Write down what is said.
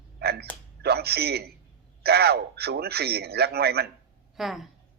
อัน 24 นี่ 904 นี่หลักหน่วยมัน ค่ะ